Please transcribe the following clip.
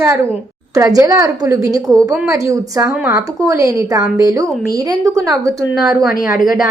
ప్రజల అరుపులు విని కోపం మరియు ఉత్సాహం ఆపుకోలేని తాంబేలు మీరెందుకు నవ్వుతున్నారు అని అడగడానికి.